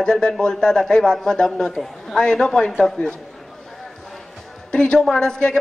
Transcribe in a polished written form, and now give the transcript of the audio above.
કાજલબેન બોલતા હતા, કઈ વાતમાં દમ નહોતો. આ એનો point of view છે. ત્રીજો માણસ કહે કે